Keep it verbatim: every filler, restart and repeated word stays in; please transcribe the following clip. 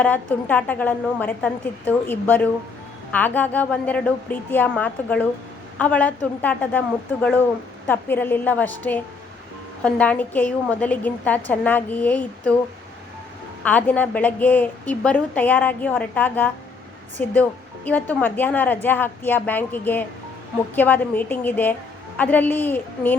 ತುಂಟಾಟಗಳನ್ನು ಮರೆತಂತಿತ್ತು ಇಬ್ಬರೂ. ಆಗಾಗ ಒಂದೆರಡು ಪ್ರೀತಿಯ ಮಾತುಗಳು, ಅವಳ ತುಂಟಾಟದ ಮುತ್ತುಗಳು ತಪ್ಪಿರಲಿಲ್ಲವಷ್ಟೆ. ಹೊಂದಾಣಿಕೆಯೂ ಮೊದಲಿಗಿಂತ ಚೆನ್ನಾಗಿಯೇ ಇತ್ತು. ಆ ದಿನ ಬೆಳಗ್ಗೆ ಇಬ್ಬರೂ ತಯಾರಾಗಿ ಹೊರಟಾಗ, ಸಿದ್ದು, ಇವತ್ತು ಮಧ್ಯಾಹ್ನ ರಜೆ ಹಾಕ್ತೀಯಾ ಬ್ಯಾಂಕಿಗೆ? ಮುಖ್ಯವಾದ ಮೀಟಿಂಗ್ ಇದೆ. ಅದರಲ್ಲಿ ನೀನು.